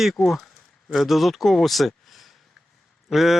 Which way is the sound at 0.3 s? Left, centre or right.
Centre.